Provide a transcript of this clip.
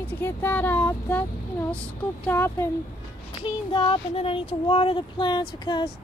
To get that up, that, you know, scooped up and cleaned up, and then I need to water the plants because